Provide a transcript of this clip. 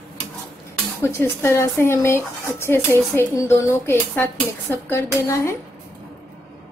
कुछ इस तरह से हमें अच्छे से इसे इन दोनों के एक साथ मिक्सअप कर देना है।